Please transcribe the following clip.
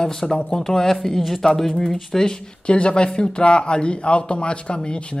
Você dá um Ctrl F e digitar 2023, que ele já vai filtrar ali automaticamente, né?